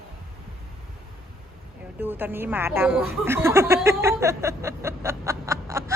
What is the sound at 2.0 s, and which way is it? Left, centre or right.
A woman's voice, centre.